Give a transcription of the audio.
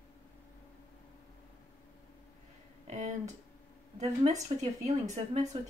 And they've messed with your feelings, they've messed with